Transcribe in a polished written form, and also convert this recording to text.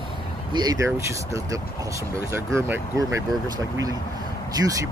We ate there, which is the awesome burgers. They're gourmet burgers, like really juicy.